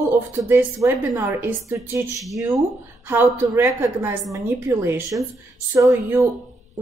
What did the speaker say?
Of today's webinar is to teach you how to recognize manipulations so you